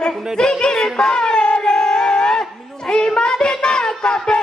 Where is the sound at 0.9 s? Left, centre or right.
Left.